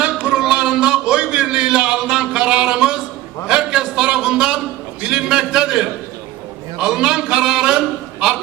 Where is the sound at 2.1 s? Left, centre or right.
Centre.